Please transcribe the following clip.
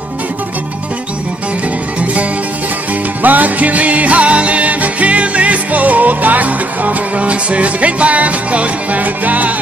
McKinley Highland, McKinley's full. Doctor come around, says I can't find the cause you found a die.